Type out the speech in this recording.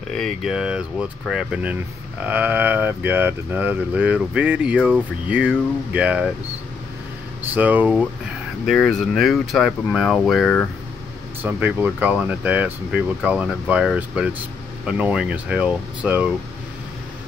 Hey guys, what's crapping? I've got another little video for you guys. So there is a new type of malware. Some people are calling it that, some people are calling it virus, but it's annoying as hell. So